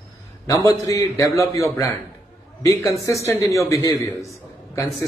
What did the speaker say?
Number 3, develop your brand. Be consistent in your behaviors.